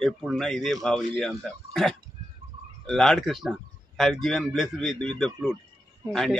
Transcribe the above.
ఎప్పుడున్నా ఇదే భావం, ఇదే అంతా. Lord Krishna has given bless with the flute and.